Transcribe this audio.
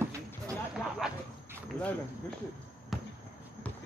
11. Good shit.